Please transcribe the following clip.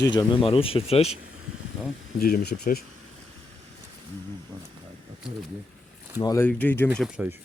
Gdzie idziemy, Maruś, się przejść? Co? Gdzie idziemy się przejść? A co robię? No ale gdzie idziemy się przejść?